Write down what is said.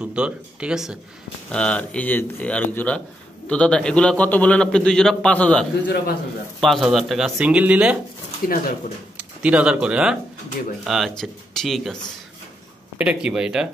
সুন্দর, ঠিক আছে। আর এই যে আরেক জোড়া। তো দাদা এগুলা কত বলেন আপনি? দুই জোড়া 5000? দুই জোড়া 5000। 5000 টাকা। সিঙ্গেল নিলে 3000 করে। 3000 করে, হ্যাঁ? জি ভাই। আচ্ছা ঠিক আছে। এটা কি ভাই? এটা?